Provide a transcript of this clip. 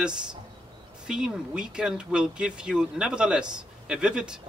This theme weekend will give you, nevertheless, a vivid